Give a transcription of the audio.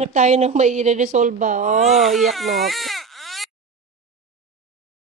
Tayo ng mai-resolve ba? Oh, iyak na ako.